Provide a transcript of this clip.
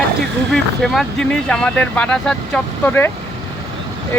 খুবই ফেমাস জিনিস আমাদের বারাসাত চত্বরে।